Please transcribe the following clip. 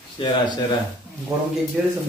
সেরা সেরা। গরম কেক দিয়ে।